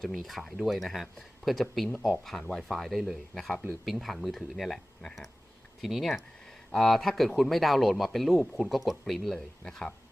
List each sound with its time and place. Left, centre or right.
0.0 s speech: centre
3.5 s speech: centre
3.8 s speech: centre